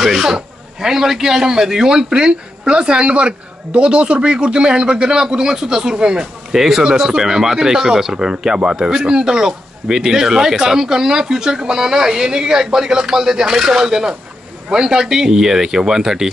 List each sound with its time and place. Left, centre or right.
0.0 s speech: centre
6.5 s speech: centre